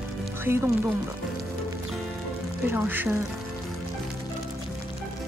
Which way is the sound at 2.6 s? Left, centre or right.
Centre.